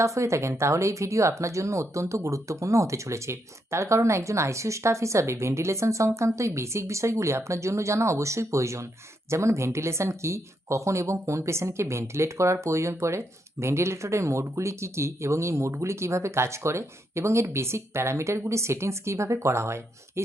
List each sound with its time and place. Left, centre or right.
0.0 s speech: right